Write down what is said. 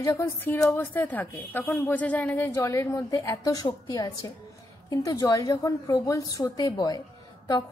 যখন স্থির অবস্থায় থাকে তখন বোঝা যায় না যে জলের মধ্যে এত শক্তি আছে, কিন্তু জল যখন প্রবল স্রোতে বয় তখন।